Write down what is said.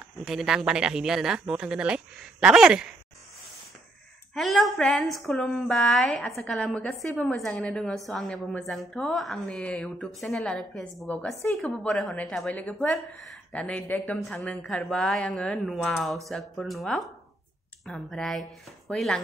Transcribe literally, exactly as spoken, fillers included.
ओंखायनो दा आं बानायना हैनो आरोना, न'आव थांगोन नालाय लाबाय आरो। हेल' फ्रेन्ड्स, खुलुमबाय। आसा खालामो गासैबो मोजाङैनो दङ। स' आंनियाबो मोजांथ'। आंनि इउटुब चेनेल आरो फेसबुकआव गासैखौबो बरायहरनाय थाबाय लोगोफोर। दा नै एकदम थांनो ओंखारबाय आङो न'आव, सुवागपुर न'आव। ओमफ्राय बै लां।